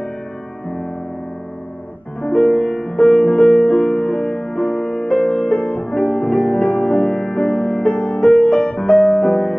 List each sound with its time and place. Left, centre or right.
2.2 s music: centre
5.6 s music: left
6.5 s music: centre
7.9 s music: left
8.3 s music: centre